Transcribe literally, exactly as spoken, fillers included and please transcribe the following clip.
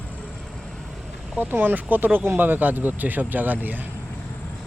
কত মানুষ কত রকমভাবে কাজ করছে এসব জায়গা দিয়ে।